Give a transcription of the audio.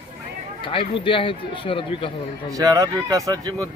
काय मुद्दे आहेत शहरात विकासाचा? शहरात विकासाचे मुद्दे.